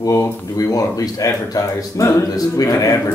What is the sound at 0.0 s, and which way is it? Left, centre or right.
Speech, left.